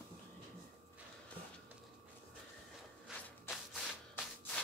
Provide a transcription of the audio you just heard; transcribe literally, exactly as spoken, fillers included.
(no speech)